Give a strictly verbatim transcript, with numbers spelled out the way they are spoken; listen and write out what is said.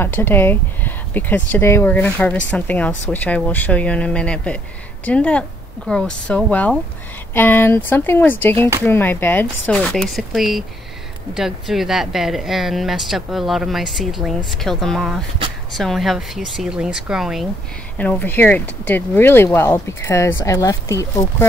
Not today, because today we're gonna harvest something else, which I will show you in a minute. But didn't that grow so well? And something was digging through my bed, so it basically dug through that bed and messed up a lot of my seedlings, killed them off. So I only have a few seedlings growing. And over here it did really well because I left the okra.